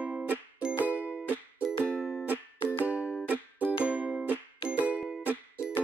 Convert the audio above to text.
(no speech)